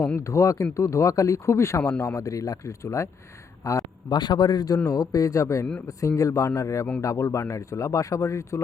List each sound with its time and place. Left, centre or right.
0.3 s speech: left
4.1 s a man's voice: left